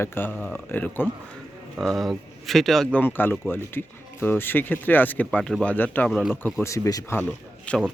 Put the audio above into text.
টাকা এরকম, সেটা একদম কালো কোয়ালিটি। তো সেক্ষেত্রে আজকের পাটের বাজারটা আমরা লক্ষ্য করছি বেশ ভালো, চমৎকার।